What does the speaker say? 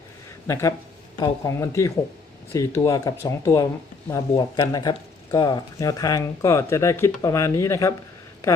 นะครับ เอาของวันที่ 6 4 ตัวกับ 2 ตัวมาบวกกันนะครับ ก็แนวทางก็จะได้คิดประมาณนี้นะครับ